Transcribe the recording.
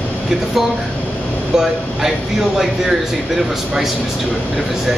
Get the funk, but I feel like there is a bit of a spiciness to it, a bit of a zest.